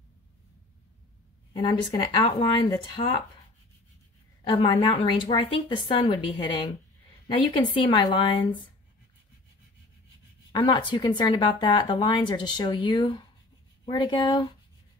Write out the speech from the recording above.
And I'm just going to outline the top of my mountain range where I think the sun would be hitting. Now you can see my lines. I'm not too concerned about that. The lines are to show you where to go.